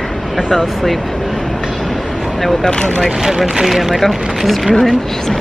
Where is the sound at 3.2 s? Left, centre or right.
Centre.